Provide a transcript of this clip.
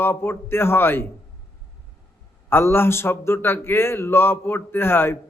পড়তে হয়, আল্লাহ শব্দটাকে ল পড়তে হয়।